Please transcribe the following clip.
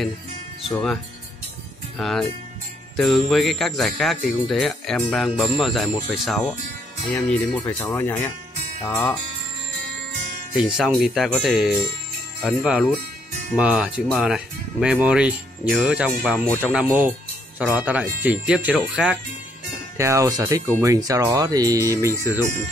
Xuống à. Tương ứng với cái các giải khác thì cũng thế, em đang bấm vào giải 1,6. Anh em nhìn thấy 1,6 nó nháy ạ. Đó. Chỉnh xong thì ta có thể ấn vào nút M, chữ M này, memory, nhớ trong vào một trong 5 ô. Sau đó ta lại chỉnh tiếp chế độ khác theo sở thích của mình. Sau đó thì mình sử dụng.